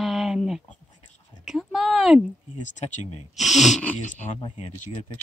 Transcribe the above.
Oh my God. Come on. He is touching me. He is on my hand. Did you get a picture?